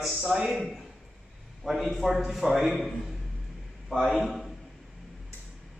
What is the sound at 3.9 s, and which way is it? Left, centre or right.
Speech, centre.